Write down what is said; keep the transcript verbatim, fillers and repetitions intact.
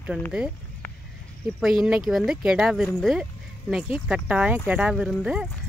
வந்து இப்போ இன்றைக்கி வந்து கெடா விருந்து. இன்றைக்கி கட்டாயம் கெடா விருந்து.